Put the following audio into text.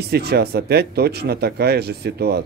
И сейчас опять точно такая же ситуация.